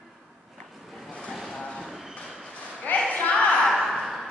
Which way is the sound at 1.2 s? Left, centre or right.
Centre.